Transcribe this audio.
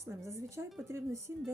Зазвичай потрібно 7.